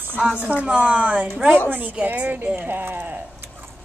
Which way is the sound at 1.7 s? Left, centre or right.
Right.